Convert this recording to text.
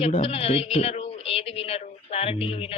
కూడా చెప్తున్నా కదా, అప్డేట్. వినరు, ఏది వినరు, క్లారిటీగా వినరు.